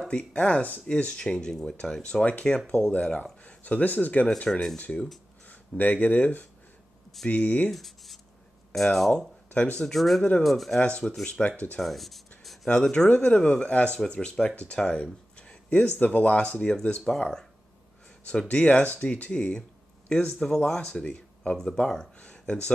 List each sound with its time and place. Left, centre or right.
0.1 s speech: left
4.5 s speech: centre
5.5 s speech: left
7.7 s speech: centre
9.5 s speech: left
9.9 s speech: centre
10.8 s speech: left
11.4 s speech: centre
12.8 s speech: centre
13.1 s speech: left
14.8 s a sound: centre
16.0 s speech: left
18.5 s speech: left
22.2 s a sound: left